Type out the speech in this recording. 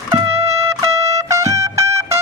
(no speech)